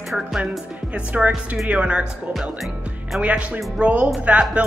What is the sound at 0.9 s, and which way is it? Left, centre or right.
A man's voice, right.